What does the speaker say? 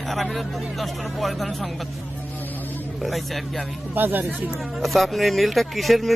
আর আমি তো 10টার পরে ধরেন সংবাদ পাইছি আর কি। আমি বাজারে ছিল। আচ্ছা, আপনি এই মিলটা কিসের মিল?